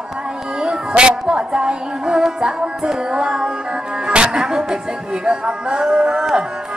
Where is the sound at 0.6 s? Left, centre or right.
Right.